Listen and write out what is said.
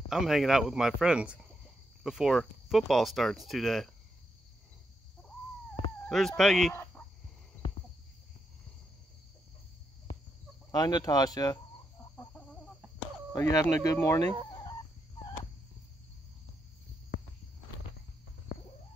I'm hanging out with my friends before football starts today. There's Peggy. Hi, Natasha. Are you having a good morning?